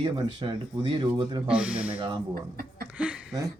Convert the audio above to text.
മനുഷ്യനായിട്ട് പുതിയ രൂപത്തിന് ഭാവത്തിന് എന്നെ കാണാൻ പോവാണ്.